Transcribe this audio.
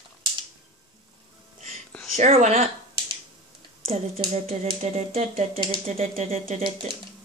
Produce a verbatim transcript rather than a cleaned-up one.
Sure, why not?